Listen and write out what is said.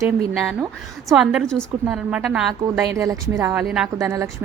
Time విన్నాను. So అందరూ చూసుకుంటున్నారనమాట, నాకు ధైర్యలక్ష్మి రావాలి, నాకు ధనలక్ష్మి.